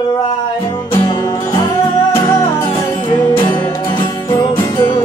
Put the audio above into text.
I am the yeah, closer.